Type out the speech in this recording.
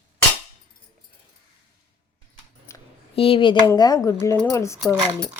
ఈ విధంగా గుడ్లను ఒలుసుకోవాలి.